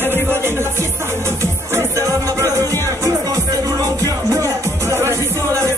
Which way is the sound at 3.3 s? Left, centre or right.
Right.